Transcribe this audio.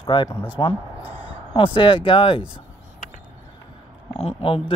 Scrape on this one. I'll see how it goes. I'll do.